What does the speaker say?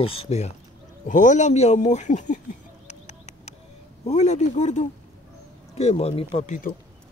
Vea. Hola, mi amor. Hola, mi gordo. ¿Qué mami, papito?